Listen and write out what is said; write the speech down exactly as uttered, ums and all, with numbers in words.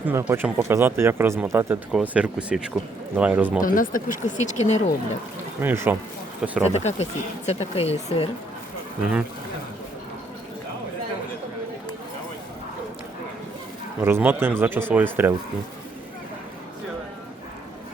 Ми хочемо показати, як розмотати таку сирку січку. Давай розмотуй. То в нас таку ж косічки не роблять. Ну і що? Хтось робить. Це така косі... Це такий сир. Угу. Розмотуємо за часовою стрілкою.